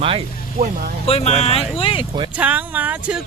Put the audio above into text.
ไม้ กล้วยไม้ กล้วยไม้ อุ้ยช้างม้าชื่อ